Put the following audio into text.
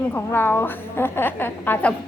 ของเรา อาจจะ